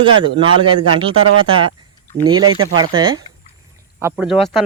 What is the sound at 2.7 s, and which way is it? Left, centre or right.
Speech, centre.